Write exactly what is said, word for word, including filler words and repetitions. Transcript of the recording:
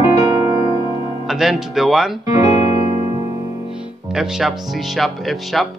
And then to the one, F sharp, C sharp, F sharp.